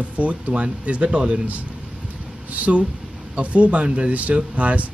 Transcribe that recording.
The fourth one is the tolerance. So a 4x1 resistor has